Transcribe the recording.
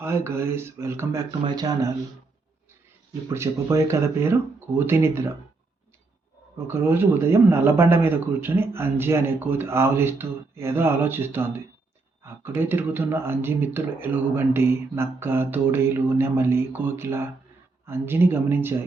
Hi guys, welcome back to my channel. ఇప్పుడు చెప్పబోయే కథ పేరు కోతి నిద్ర. ఒకరోజు ఉదయం నల్లబండ మీద కూర్చుని అంజి అనే కోతి ఆవలిస్తూ ఏదో ఆలోచిస్తోంది. అక్కడే తిరుగుతున్న అంజి మిత్రులు ఎలుగుబంటి, నక్క, తోడేలు, నెమలి, కోకిల అంజిని గమనించాయి.